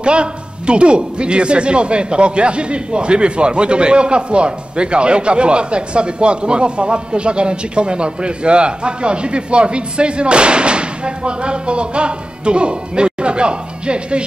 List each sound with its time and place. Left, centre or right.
0.0 s a man's voice: right